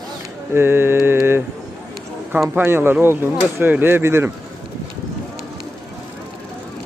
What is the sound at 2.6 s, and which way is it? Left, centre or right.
Speech, right.